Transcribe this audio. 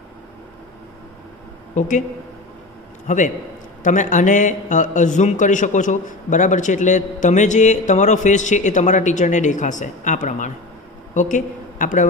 Okay, હવે તમે આને ઝૂમ કરી શકો છો, બરાબર છે? એટલે તમે જે તમારો ફેસ છે એ તમારા ટીચરને દેખાશે આ પ્રમાણે. ઓકે, આપણે.